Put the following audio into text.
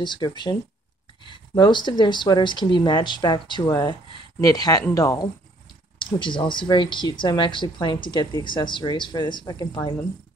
Description. Most of their sweaters can be matched back to a knit hat and doll, which is also very cute. So I'm actually planning to get the accessories for this if I can find them.